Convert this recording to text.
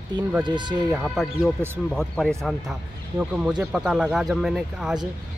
3 बजे से यहाँ पर डी ऑफिस में बहुत परेशान था, क्योंकि मुझे पता लगा जब मैंने आज।